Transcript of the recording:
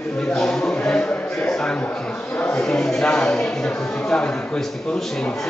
Vedremo di anche utilizzare ed approfittare di queste conoscenze.